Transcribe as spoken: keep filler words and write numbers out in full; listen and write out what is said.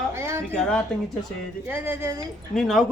నీకు యథార్థంగా ఇచ్చేసేది. ఏది ఏది ఏది? నీ నౌకరు.